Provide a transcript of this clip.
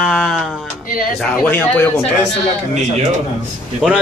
Esa agua sí han podido comprar. Ni yo. Bueno,